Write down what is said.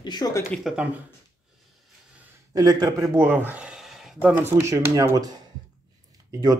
Еще каких-то там электроприборов. В данном случае у меня вот идет